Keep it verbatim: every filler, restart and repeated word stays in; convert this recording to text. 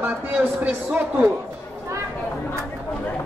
Matheus Pressoto.